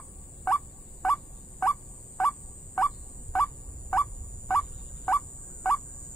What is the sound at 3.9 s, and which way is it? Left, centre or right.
Fowl, centre.